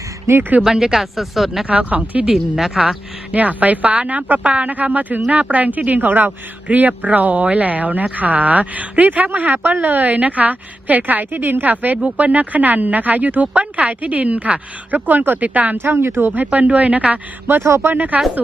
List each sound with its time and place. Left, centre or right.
0.6 s speech: centre
1.6 s speech: right
2.3 s speech: centre
3.3 s speech: right
15.4 s speech: right
15.8 s speech: right
16.3 s speech: right